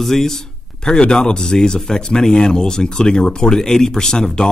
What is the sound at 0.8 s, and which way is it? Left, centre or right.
Speech, left.